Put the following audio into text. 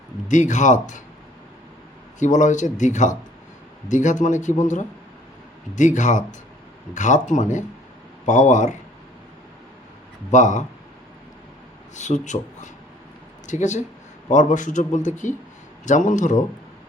দ্বিঘাত। কি বলা হয়েছে? দ্বিঘাত। দ্বিঘাত মানে কি বন্ধুরা? দ্বিঘাত, ঘাত মানে পাওয়ার বা সূচক, ঠিক আছে? পাওয়ার বা সূচক বলতে কি? যেমন ধরো